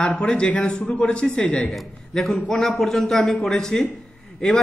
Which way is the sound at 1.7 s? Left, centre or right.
Centre.